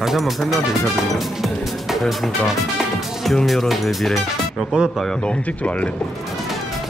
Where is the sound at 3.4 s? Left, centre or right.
Centre.